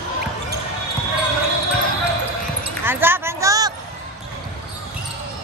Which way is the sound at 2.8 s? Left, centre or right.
Centre.